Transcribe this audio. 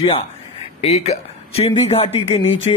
एक चिंदी घाटी के नीचे।